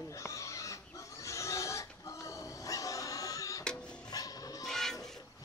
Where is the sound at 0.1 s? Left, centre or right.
Left.